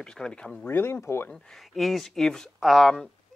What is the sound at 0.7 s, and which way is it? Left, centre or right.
Speech, left.